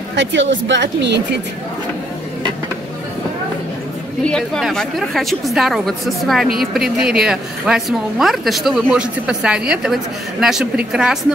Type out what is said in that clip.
Хотелось бы отметить. Ну, да, во-первых, хочу поздороваться с вами и в преддверии 8 марта, что вы можете посоветовать нашим прекрасным